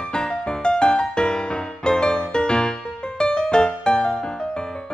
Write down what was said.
(no speech)